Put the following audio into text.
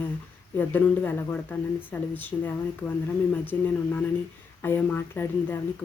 యుద్ధ నుండి వెళ్ళగొడతానని సెలవిచ్చిన దేవానికి వందనం. మీ మధ్య నేను ఉన్నానని అయ్యా మాట్లాడిన దేవానికి.